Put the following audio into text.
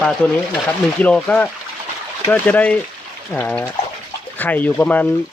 ปลาตัวนี้นะครับ1 กิโลก็จะได้ ไข่อยู่ประมาณ